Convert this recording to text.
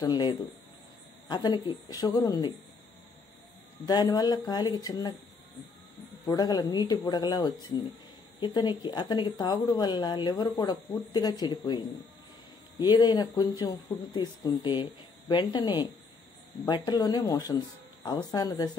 లేదు. అతనికి షుగర్ ఉంది. దానివల్ల కాలికి చిన్న బుడగల, నీటి బుడగలా వచ్చింది. అతనికి తాగుడు వల్ల లివర్ కూడా పూర్తిగా చెడిపోయింది. ఏదైనా కొంచెం ఫుడ్ తీసుకుంటే వెంటనే బట్టలోనే మోషన్స్. అవసాన దశ.